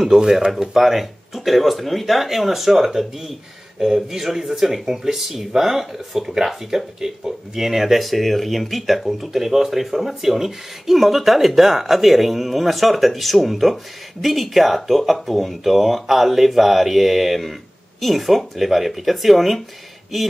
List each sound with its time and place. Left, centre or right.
0.2 s speech: centre
0.5 s speech: centre